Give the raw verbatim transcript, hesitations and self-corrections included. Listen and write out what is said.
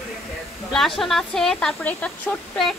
ব্লাশন আছে, তারপরে একটা ছোট্ট।